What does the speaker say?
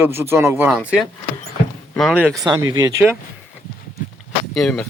Odrzucono gwarancję. No ale jak sami wiecie, nie wiem, jak